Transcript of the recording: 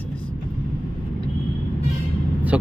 So.